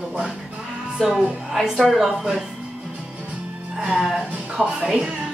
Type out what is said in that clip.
Work. So I started off with coffee.